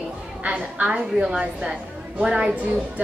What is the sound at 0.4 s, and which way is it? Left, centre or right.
Speech, right.